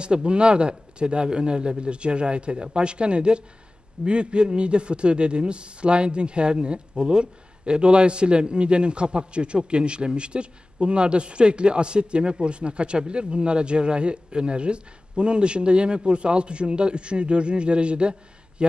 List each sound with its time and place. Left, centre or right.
0.0 s a man's voice: right